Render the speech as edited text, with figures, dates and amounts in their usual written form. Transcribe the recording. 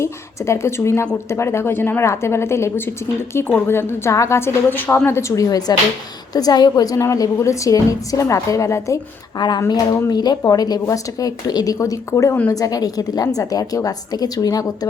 যাতে আর কেউ চুরি না করতে পারে। দেখো, এই জন্য আমরা রাতের বেলাতে লেবু ছিঁড়ছি, কিন্তু কী করবো, যখন যা গাছে লেবু আছে সব নয়তো চুরি হয়ে যাবে। তো যাই হোক, ওই জন্য আমরা লেবুগুলো ছিঁড়ে নিচ্ছিলাম রাতের বেলাতেই। আর আমি আর ও মিলে পরে লেবু গাছটাকে একটু এদিক ওদিক করে অন্য জায়গায় রেখে দিলাম, যাতে আর কেউ গাছ থেকে চুরি না করতে পারে।